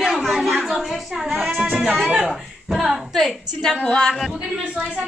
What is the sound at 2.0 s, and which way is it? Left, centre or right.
Speech, centre.